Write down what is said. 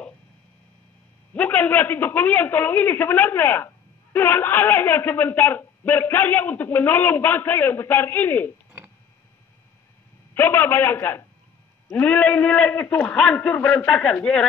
Bukan berarti Jokowi yang tolong ini sebenarnya. Tuhan Allah yang sebentar berkarya untuk menolong bangsa yang besar ini. Coba bayangkan. Nilai-nilai itu hancur berantakan di era.